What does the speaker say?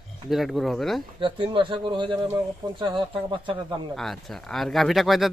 বিরাট গরু হবে না? এটা 3 মাসে গরু হয়ে যাবে, আমার 50,000 টাকা বাচ্চাটার দাম লাগে। আচ্ছা, আর গাভীটা কয় দাঁত?